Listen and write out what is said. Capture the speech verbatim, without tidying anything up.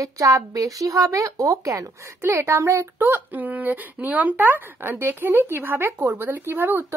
চাপ বেশি হবে ও কেন? তাহলে এটা আমরা একটু নিয়মটা দেখে নিই কিভাবে করবো। তাহলে কিভাবে উত্তর।